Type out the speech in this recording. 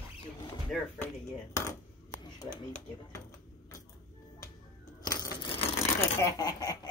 They're afraid of you. You should let me give it to them.